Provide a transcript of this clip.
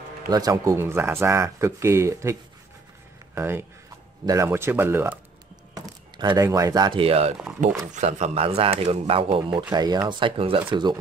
Lớp trong cùng giả da cực kỳ thích. Đấy. Đây là một chiếc bật lửa. Ở đây ngoài ra thì bộ sản phẩm bán ra thì còn bao gồm một cái sách hướng dẫn sử dụng.